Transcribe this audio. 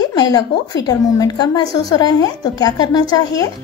महिला को fetal movement कम महसूस हो रहे हैं तो क्या करना चाहिए?